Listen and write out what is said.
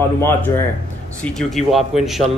मालूमात जो हैं CQ की वो आपको इंशाअल्लाह।